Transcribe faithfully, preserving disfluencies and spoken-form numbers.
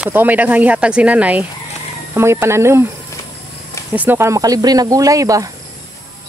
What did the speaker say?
So to may daghang gihatag si nanay ang mga pananom. Yes no, kana makalibre na gulay ba.